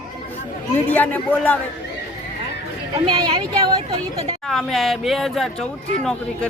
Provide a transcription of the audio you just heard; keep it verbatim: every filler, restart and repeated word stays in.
મીડિયાને બોલાવે. અમે અહીં આવી ગયા હોય તો એ તો અમે બે હજાર ચૌદથી નોકરી કરી.